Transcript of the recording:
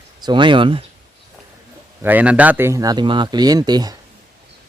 So ngayon, gaya na dati nating mga kliyente,